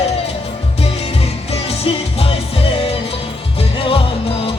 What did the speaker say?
পিরিতি শিখাইছে দেওয়ানা।